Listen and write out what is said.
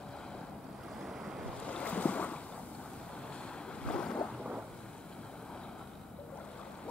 (no speech)